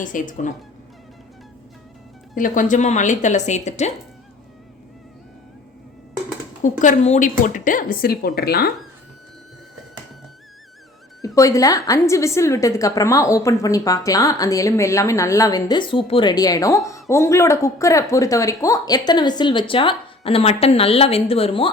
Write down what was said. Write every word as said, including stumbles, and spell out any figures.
சேர்த்துக்கணும். இதில் கொஞ்சமாக மல்லித்தழை சேர்த்துட்டு குக்கர் மூடி போட்டுட்டு விசில் போட்டுடலாம். இப்போ இதில் அஞ்சு விசில் விட்டதுக்கு அப்புறமா ஓப்பன் பண்ணி பார்க்கலாம். அந்த எலும்பு எல்லாமே நல்லா வெந்து சூப்பும் ரெடி ஆகிடும். உங்களோட குக்கரை பொறுத்த வரைக்கும் எத்தனை விசில் வச்சா அந்த மட்டன் நல்லா வெந்து வருமோ.